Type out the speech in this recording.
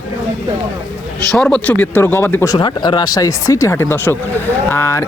সর্বোচ্চ বৃহত্তর গবাদি পশুর হাট রাজশাহী সিটি হাটে দর্শক। আর